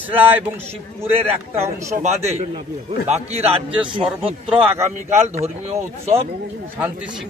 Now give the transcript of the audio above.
এবং শিবপুরের একটা অংশ বাদে বাকি রাজ্যের সর্বত্র আগামীকাল ধর্মীয় উৎসব শান্তি।